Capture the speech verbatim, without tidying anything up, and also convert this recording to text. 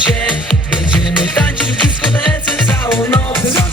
Będziemy tańczyć w dyskotece całą noc.